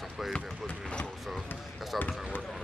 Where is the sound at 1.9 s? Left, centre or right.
Left.